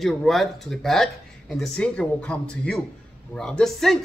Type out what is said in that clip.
Your rod to the back and the sinker will come to you. Grab the sinker.